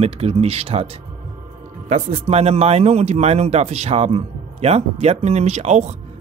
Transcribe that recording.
Mitgemischt hat. Das ist meine Meinung und die Meinung darf ich haben. Ja, die hat mir nämlich auch.